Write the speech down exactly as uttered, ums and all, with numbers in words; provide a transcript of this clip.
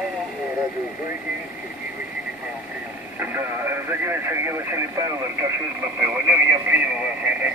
Радио Зоя девять, Сергей Василий Павел, прием. Да, эр зэ девять, Сергей Василий Павел, эр ка шесть бэ пэ. Валер, я принял вас.